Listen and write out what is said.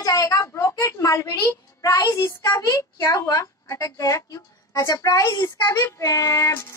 जाएगा brocade mulberry. Price इसका भी क्या हुआ, अटक गया क्यों? अच्छा, प्राइस इसका भी।